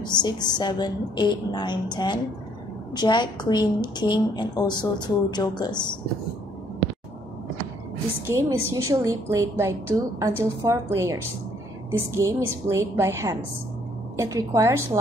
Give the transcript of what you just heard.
6, 7, 8, 9, 10, Jack, Queen, King, and also 2 jokers. This game is usually played by 2 until 4 players. This game is played by hands. It requires